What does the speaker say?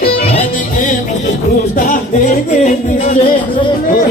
Άιντε και μας τις κρουσταλλίνες.